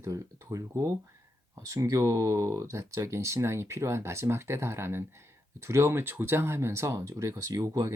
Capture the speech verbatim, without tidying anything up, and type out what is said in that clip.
돌고 어, 순교자적인 신앙이 필요한 마지막 때다라는 두려움을 조장하면서 우리의 것을 요구하게.